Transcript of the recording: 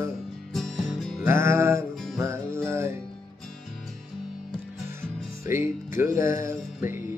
Light of my life, fate could have made.